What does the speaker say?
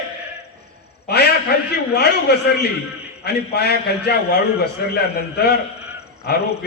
पायाखालची वाळू घसरली आणि पायाखालच्या वाळू घसरल्यानंतर आरोपी.